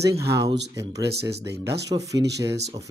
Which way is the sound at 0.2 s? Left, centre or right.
Centre.